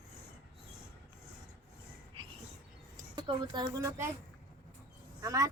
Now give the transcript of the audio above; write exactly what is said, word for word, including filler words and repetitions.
কবুতরগুলোকে আমার।